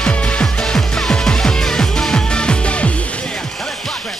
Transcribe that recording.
Here is where I stay. Yeah, now that's progress.